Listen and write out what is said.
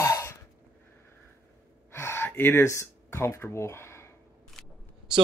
It is comfortable. So